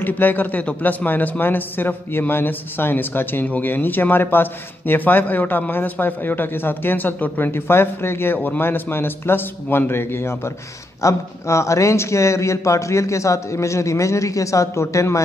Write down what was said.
Multiply करते हैं तो plus minus minus, सिर्फ ये माइनस साइन इसका चेंज हो गया। नीचे हमारे पास ये 5 iota minus 5 iota के साथ कैंसिल, तो 25 रह गया और minus minus plus 1 रह गया यहाँ पर। अब अरेंज किया है real part real के साथ, इमेजिनरी इमेजिनरी के साथ, तो 10।